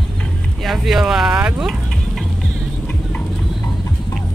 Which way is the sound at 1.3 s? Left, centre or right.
Right.